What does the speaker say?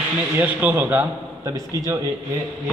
इसमें air store होगा तब इसकी जो